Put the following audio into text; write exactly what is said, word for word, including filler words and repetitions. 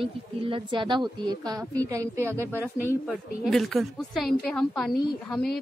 की किल्लत ज़्यादा होती है, काफ़ी टाइम पे अगर बर्फ़ नहीं पड़ती है, बिल्कुल। उस टाइम पे हम पानी हमें।